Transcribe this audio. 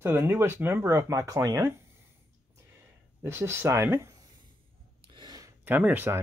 So the newest member of my clan, this is Simon. Come here, Simon.